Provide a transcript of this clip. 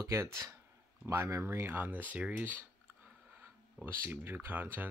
Look at my memory on this series. We'll see view content.